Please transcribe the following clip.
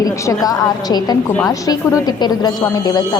ನಿರೀಕ್ಷಕ ಆರ್ ಚೇತನ್ ಕುಮಾರ್, ಶ್ರೀ ಗುರು ತಿಪ್ಪೇರುದ್ರಸ್ವಾಮಿ ದೇವಸ್ಥಾನ.